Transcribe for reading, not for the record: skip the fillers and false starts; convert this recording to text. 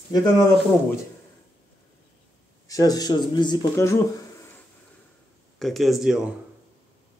Это надо пробовать. Сейчас еще вблизи покажу, как я сделал.